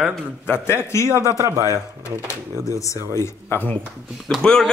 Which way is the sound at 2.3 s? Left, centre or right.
Left.